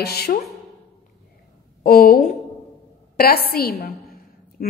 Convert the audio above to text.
Ou para cima.